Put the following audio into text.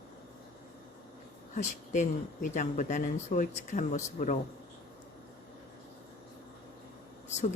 허식된 위장보다는 솔직한 모습으로.